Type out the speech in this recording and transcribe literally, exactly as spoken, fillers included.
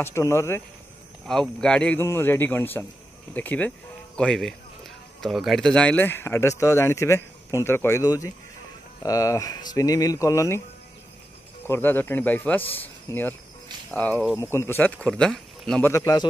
First ଓନରରେ ଆଉ ଗାଡ଼ି ଏକଦମ ରେଡ଼ି କଣ୍ଡିସନ୍। ଦେଖିବେ, କହିବେ। ତ ଗାଡ଼ି ତ ଜାଣିଲେ, ଆଡ୍ରେସ୍ ତ ଜାଣିଥିବେ, ପୁଣି ଥରେ କହିଦେଉଛି, spinning meal colony, Khordha Jatani bypass near ଆଉ ମୁକୁନ୍ଦ ପ୍ରସାଦ, ଖୋର୍ଦ୍ଧା। ନମ୍ବର ତ ଫ୍ଲାସ୍।